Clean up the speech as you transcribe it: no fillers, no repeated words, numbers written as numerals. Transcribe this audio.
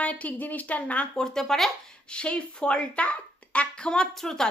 ঠিক জিনিসটা না করতে পারে, সেই ফলটা একমাত্র।